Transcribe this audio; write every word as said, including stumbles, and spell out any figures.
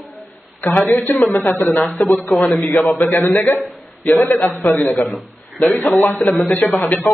ከሃዲዎችን መመሳሰልን አስቦት ከሆነ የሚገባበት ያንን ነገር የበለጠ አስፈሪ ነገር ነው። ነብዩ ሰለላሁ ዐለይሂ ወሰለም መን ተሸበሀ።